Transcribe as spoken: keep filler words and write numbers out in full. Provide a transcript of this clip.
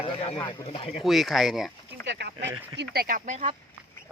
คุยใครเนี่ย กินแต่กลับไหมกินแต่กลับไหมครับ